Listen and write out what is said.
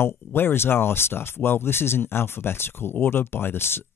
Where is our stuff? Well, this is in alphabetical order by the